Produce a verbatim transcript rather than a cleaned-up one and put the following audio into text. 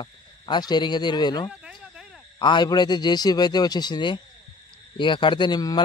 ఆ స్టీరింగ్ అయితే ఇరవై వేలు. ఇప్పుడైతే జేసీబీ అయితే వచ్చేసింది. ఇక కడితే నిమ్మ.